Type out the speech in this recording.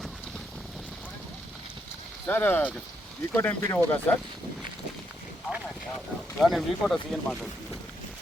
Sir, V Kota MPDO కదా sir? Sir, నేను వీకోట సీఎన్ మాట్లాడుతున్నాను.